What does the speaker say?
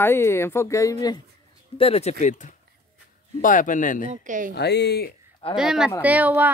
Ahí, enfoque ahí bien. Dele, Chepito. Vaya, pues, nene. Ok. Ahí. Entonces Mateo va.